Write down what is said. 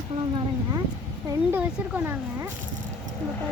பாருங்க, ரெண்டு வச்சுருக்கோம் நாங்கள்.